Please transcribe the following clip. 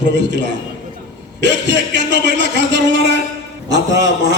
प्रवेश केला. 191 महिला खासदार होणार आहे आता.